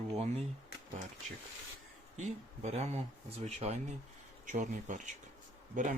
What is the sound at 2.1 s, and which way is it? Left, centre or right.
Speech, right.